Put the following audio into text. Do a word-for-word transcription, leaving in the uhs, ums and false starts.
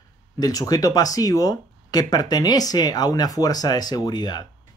del sujeto pasivo que pertenece a una fuerza de seguridad.